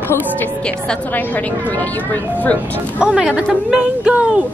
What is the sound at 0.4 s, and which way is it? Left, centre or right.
A woman's voice, centre.